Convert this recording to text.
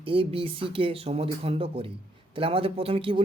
এবিসিকে সমদ্বিখণ্ড করি। তাহলে আমাদের প্রথমে কি?